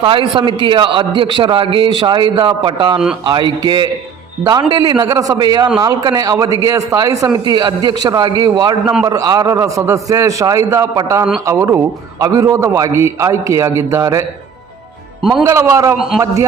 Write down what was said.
ಸ್ಥಾಯಿ ಸಮಿತಿಯ ಅಧ್ಯಕ್ಷರಾಗಿ ಶಾಹಿದಾ ಪಠಾಣ್ ಆಯ್ಕೆ. ದಾಂಡೇಲಿ ನಗರಸಭೆಯ ನಾಲ್ಕನೇ ಅವಧಿಗೆ ಸ್ಥಾಯಿ ಸಮಿತಿ ಅಧ್ಯಕ್ಷರಾಗಿ ವಾರ್ಡ್ ನಂಬರ್ 6ರ ಸದಸ್ಯೆ ಶಾಹಿದಾ ಪಠಾಣ್ ಅವರು ಅವಿರೋಧವಾಗಿ ಆಯ್ಕೆಯಾಗಿದ್ದಾರೆ. ಮಂಗಳವಾರ ಮಧ್ಯಾಹ್ನ.